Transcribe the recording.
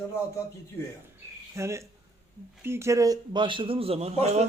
Rahat rahat yetiyor yani. Yani bir kere başladığımız zaman hayvan